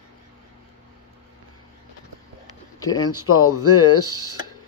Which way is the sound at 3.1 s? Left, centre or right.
Left.